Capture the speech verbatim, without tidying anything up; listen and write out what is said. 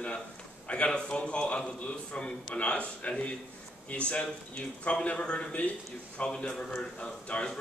Uh, I got a phone call out of the blue from Manoj, and he, he said, "You've probably never heard of me, you've probably never heard of Darsberg.